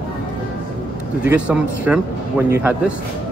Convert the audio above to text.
Did you get some shrimp when you had this?